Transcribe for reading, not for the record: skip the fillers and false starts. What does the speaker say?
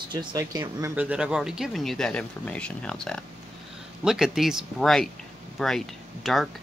Just I can't remember that I've already given you that information. How's that? Look at these bright, bright, dark.